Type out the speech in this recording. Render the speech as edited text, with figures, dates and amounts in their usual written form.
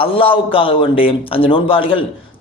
அல்லாஹ்வுக்காக வேண்டி அந்த நோன்பாளிகள்.